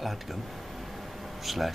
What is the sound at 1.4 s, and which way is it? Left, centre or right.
Speech, centre.